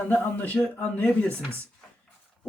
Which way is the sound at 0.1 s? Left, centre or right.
Left.